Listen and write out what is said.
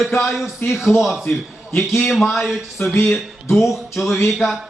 Закликаю всіх хлопців, які мають в собі дух чоловіка.